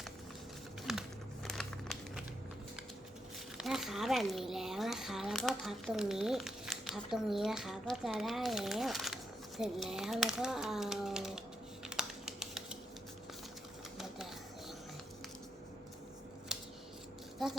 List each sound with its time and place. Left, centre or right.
0.9 s crumpling: centre
3.6 s speech: centre
9.6 s typing: centre
16.5 s scissors: centre
17.4 s speech: centre